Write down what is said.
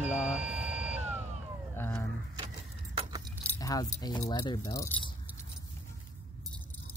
It off. It has a leather belt.